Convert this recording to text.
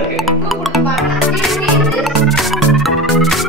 இருக்கு. கொடுத்து பார்க்கலாம். Can you taste this?